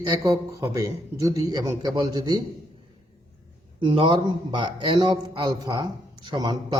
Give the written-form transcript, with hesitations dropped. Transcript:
একক হবে যদি এবং কেবল যদি নর্ম বা N of alpha সমান।